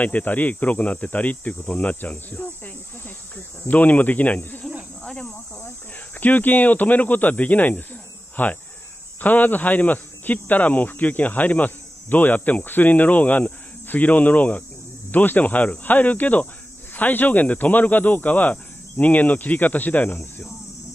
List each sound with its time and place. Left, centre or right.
0.0 s speech: left
5.0 s cricket: centre
6.1 s speech: left